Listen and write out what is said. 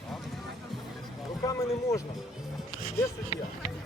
Руками не можна. Де суддя?